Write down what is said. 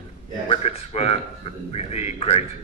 Yes. Whippets were the great.